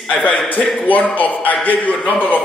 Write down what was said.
If I take one of, I gave you a number of